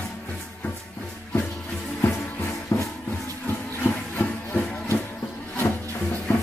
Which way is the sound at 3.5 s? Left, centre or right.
Left.